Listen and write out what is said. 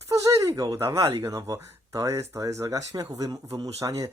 Tworzyli go, udawali go, no bo to jest droga śmiechu, wymuszanie.